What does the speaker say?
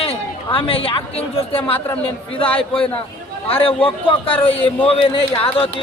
ఆమె యాక్టింగ్ చూస్తే మాత్రం నేను ఫిదా అయిపోయినా. అరే ఒక్కొక్కరు ఈ మూవీని యాదో.